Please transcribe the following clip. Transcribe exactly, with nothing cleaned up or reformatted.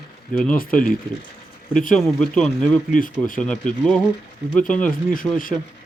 дев'яносто літрів. При цьому бетон не випліскувався на підлогу з бетонозмішувача.